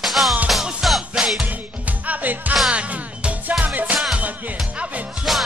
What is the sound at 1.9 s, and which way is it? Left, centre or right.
Music, right.